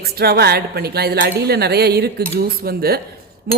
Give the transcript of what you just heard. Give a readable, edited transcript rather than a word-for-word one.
எக்ஸ்ட்ராவாக ஆட் பண்ணிக்கலாம். இதில் அடியில் நிறைய இருக்குது ஜூஸ் வந்து.